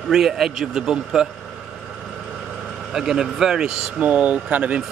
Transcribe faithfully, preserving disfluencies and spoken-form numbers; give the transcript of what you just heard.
Rear edge of the bumper, again a very small kind of